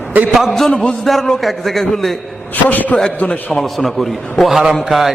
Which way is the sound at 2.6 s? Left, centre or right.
Left.